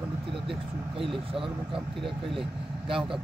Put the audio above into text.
काठमाडौँतिर देख्छु, कहिले सदरमुकामतिर, कहिले गाउँका।